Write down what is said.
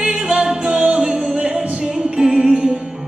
Крилах до лелеченьки.